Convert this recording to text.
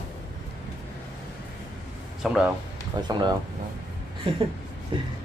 Sống được không? Coi sống được không?